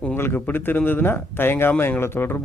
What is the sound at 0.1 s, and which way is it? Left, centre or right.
Speech, left.